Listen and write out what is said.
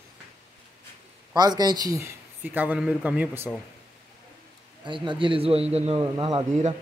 Quase que a gente ficava no meio do caminho, pessoal. A gente não deslizou ainda na ladeira.